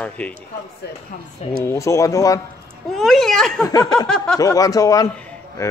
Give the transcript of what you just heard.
พร้อมเสิร์ฟพร้อมเสิร์ฟ โอ้โหโชว์กันโชว์กัน อุ้ย โชว์กันโชว์กันเอ